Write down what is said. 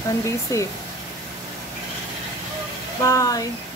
And be safe. Bye.